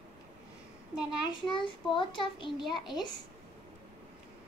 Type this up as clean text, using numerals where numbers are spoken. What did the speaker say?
The national sports of India is.